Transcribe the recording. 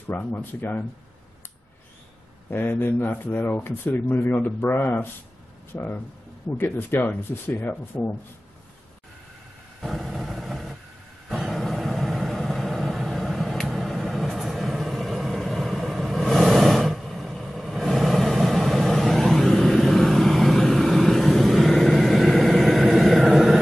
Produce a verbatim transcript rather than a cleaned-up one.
Run once again. And then after that I'll consider moving on to brass. So we'll get this going and just see how it performs.